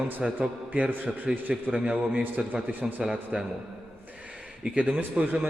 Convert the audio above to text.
To pierwsze przyjście, które miało miejsce 2000 lat temu. I kiedy my spojrzymy